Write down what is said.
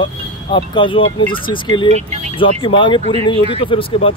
आपका जो आपने जिस चीज़ के लिए जो आपकी मांग है पूरी नहीं होती तो फिर उसके बाद।